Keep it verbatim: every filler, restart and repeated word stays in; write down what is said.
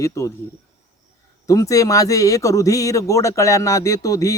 देतो धीर. तुमचे माझे एक रुधीर, गोड कळ्यांना देतो धीर.